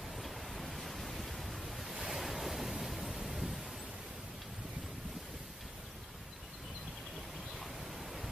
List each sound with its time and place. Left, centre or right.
0.1 s pink noise: centre
2.0 s waves: centre
7.5 s pink noise: centre